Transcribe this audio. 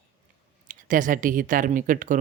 त्यासाठी ही तार मी कट करून.